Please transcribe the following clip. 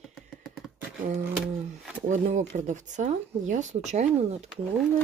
У одного продавца я случайно наткнулась.